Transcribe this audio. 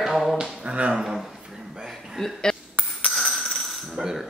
Old. I know, I'm freaking back. I better.